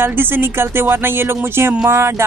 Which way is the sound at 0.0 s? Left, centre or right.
Right.